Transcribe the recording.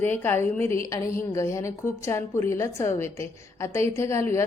काळी मिरी आणि हिंग ह्याने खूप छान पुरीला चव येते. आता इथे घालूया.